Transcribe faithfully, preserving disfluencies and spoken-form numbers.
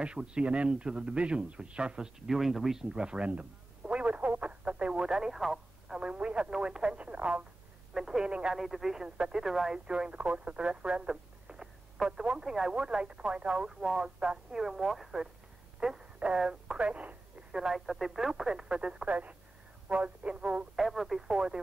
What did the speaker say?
Would see an end to the divisions which surfaced during the recent referendum. We would hope that they would anyhow. I mean, we have no intention of maintaining any divisions that did arise during the course of the referendum. But the one thing I would like to point out was that here in Waterford, this um, creche, if you like, that the blueprint for this creche was in vogue ever before the